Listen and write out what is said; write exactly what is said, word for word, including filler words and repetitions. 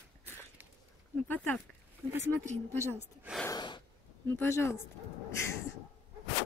Ну, Потапка, ну посмотри, ну пожалуйста. Ну, пожалуйста.